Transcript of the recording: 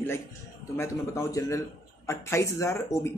like तो मैं तुम्हें बताऊँ, जनरल 28,000,